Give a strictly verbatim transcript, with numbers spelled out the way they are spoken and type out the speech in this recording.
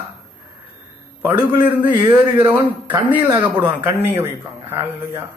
படுகுழியிலிருந்து ஏறுகிறவன் கண்ணியில் அகப்படுவான். கண்ணிங்க வைப்பாங்க. ஹல்லேலூயா.